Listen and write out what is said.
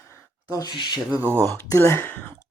To oczywiście by było tyle.